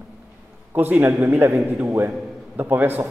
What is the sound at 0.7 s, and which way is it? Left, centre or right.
A man's voice, right.